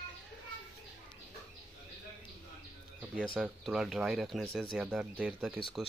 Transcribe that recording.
अब ऐसा थोड़ा ड्राई रखने से ज़्यादा देर तक इसको।